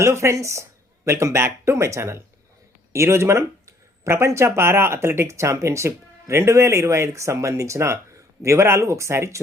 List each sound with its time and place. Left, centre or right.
0.0 s speech: right